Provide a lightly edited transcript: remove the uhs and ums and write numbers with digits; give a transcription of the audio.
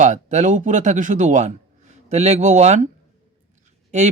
বাদ, তাহলে উপরে থাকে শুধু ওয়ান। তাহলে লিখবো ওয়ান। এই।